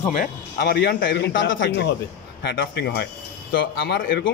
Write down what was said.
মাধ্যমে আমার ইয়ানটা এরকম টানতে থাকবে। হবে। হ্যাঁ, ড্রাফটিং হয়। তো আমার এরকম।